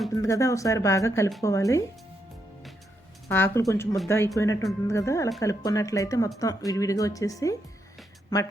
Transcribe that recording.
ఉంటుంది కదా, ఒకసారి బాగా కలుపుకోవాలి. ఆకులు కొంచెం ముద్ద అయిపోయినట్టు ఉంటుంది కదా, అలా కలుపుకున్నట్లయితే మొత్తం విడివిడిగా వచ్చేసి మటన్.